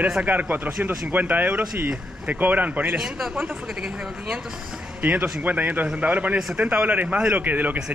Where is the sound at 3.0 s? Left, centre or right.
Centre.